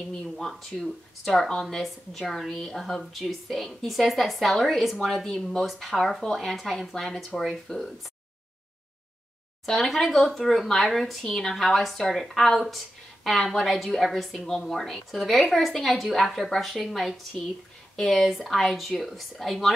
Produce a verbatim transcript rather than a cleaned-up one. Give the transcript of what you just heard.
Me want to start on this journey of juicing. He says that celery is one of the most powerful anti-inflammatory foods. So I'm gonna kind of go through my routine on how I started out and what I do every single morning. So the very first thing I do after brushing my teeth is I juice. I want